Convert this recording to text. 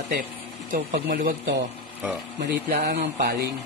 Ito, pag maluwag to, maliit lang ang paling.